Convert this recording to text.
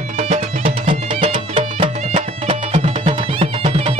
(no speech)